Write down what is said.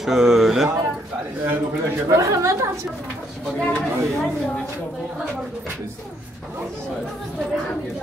Şöyle.